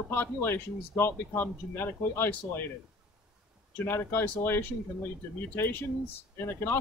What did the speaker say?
Populations don't become genetically isolated. Genetic isolation can lead to mutations, and it can